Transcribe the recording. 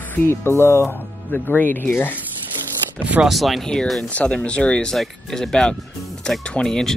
Feet below the grade here. The frost line here in southern Missouri is like 20 inches.